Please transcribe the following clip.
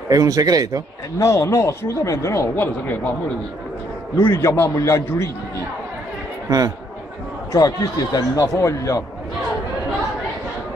È un segreto? No, no, assolutamente no, quale segreto? Amore di Dio. Noi li chiamiamo gli angiolilli. Cioè, questa è una foglia.